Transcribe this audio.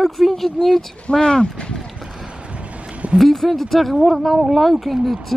Leuk vind je het niet, maar ja. Wie vindt het tegenwoordig nou nog leuk in dit